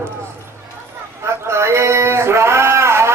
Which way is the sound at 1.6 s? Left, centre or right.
Right.